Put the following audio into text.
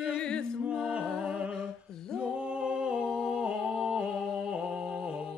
My Lord.